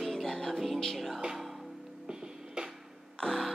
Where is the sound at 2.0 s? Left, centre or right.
Right.